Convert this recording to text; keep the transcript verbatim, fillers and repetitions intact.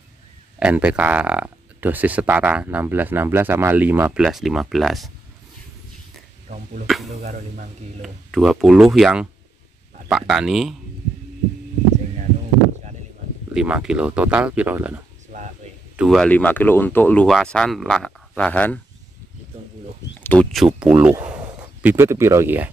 N P K dosis setara enam belas enam belas sama lima belas lima belas. dua puluh kilo karo lima kilo. dua puluh yang Pak Tani, sing anu lima kilo. Total piro lho? dua puluh lima kilo untuk luasan lahan tujuh puluh. Bibit piro iki ya?